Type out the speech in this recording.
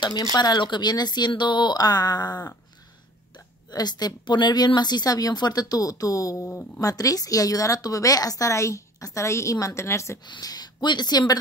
También para lo que viene siendo poner bien maciza, bien fuerte tu matriz y ayudar a tu bebé a estar ahí y mantenerse. Si en verdad